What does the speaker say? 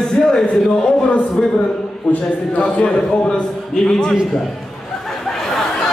Сделаете, но образ выбран участником. Какой? Этот образ невидимка.